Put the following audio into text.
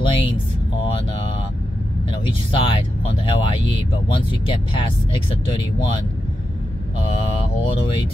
Lanes on each side on the LIE, but once you get past exit 31, all the way.